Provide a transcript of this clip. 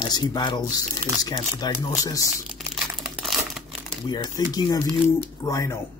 As he battles his cancer diagnosis. We are thinking of you, Rhyno.